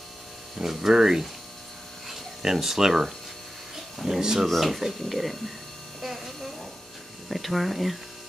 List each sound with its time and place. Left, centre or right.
0.6 s speech: centre
4.5 s speech: centre
5.9 s a sound: centre
7.2 s speech: centre